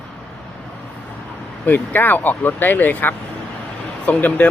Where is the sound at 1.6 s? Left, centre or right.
Left.